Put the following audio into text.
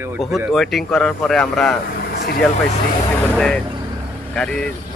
বহুত ওয়েটিং করার পরে আমরা সিরিয়াল পাইছি। ইতিমধ্যে গাড়ির।